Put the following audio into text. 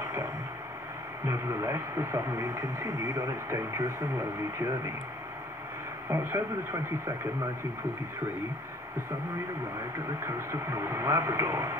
Gun. Nevertheless, the submarine continued on its dangerous and lonely journey. On October the 22nd, 1943, the submarine arrived at the coast of northern Labrador.